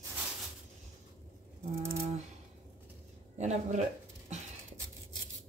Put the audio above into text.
Yana bir.